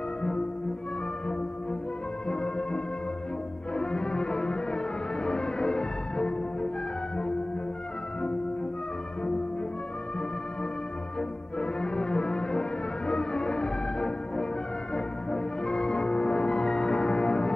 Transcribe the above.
(no speech)